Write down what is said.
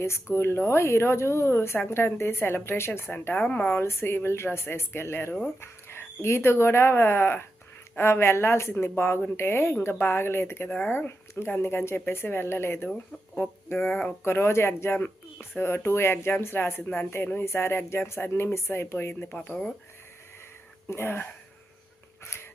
స్కూల్లో ఈరోజు సంక్రాంతి సెలబ్రేషన్స్ అంట. మామూలు సివిల్ డ్రెస్ వేసుకెళ్ళారు. గీతు కూడా వెళ్ళాల్సింది బాగుంటే, ఇంకా బాగలేదు కదా, ఇంకా అందుకని చెప్పేసి వెళ్ళలేదు. ఒక్కరోజు ఎగ్జామ్స్, 2 ఎగ్జామ్స్ రాసింది అంతేను. ఈసారి ఎగ్జామ్స్ అన్నీ మిస్ అయిపోయింది పాపం.